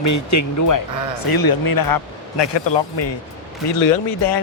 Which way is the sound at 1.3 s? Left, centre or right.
Left.